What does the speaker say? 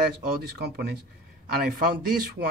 All these companies, and I found this one.